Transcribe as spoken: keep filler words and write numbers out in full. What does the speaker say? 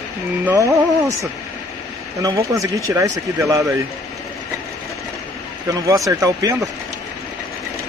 Nossa! Eu não vou conseguir tirar isso aqui de lado aí. Eu não vou acertar o pêndulo.